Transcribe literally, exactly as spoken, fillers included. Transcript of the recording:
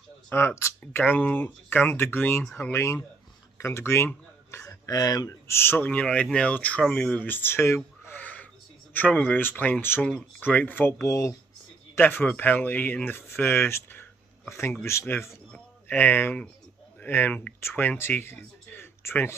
At Gang, Gander Green Lane, Gander Green, um, Sutton United nil, Tranmere Rovers two. Tranmere Rovers playing some great football. Definite penalty in the first, I think it was the um, um, twenty, twenty.